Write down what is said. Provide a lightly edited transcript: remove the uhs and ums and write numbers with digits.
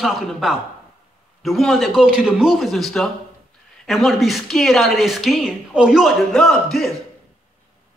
Talking about. The ones that go to the movies and stuff and want to be scared out of their skin. Oh, you ought to love this.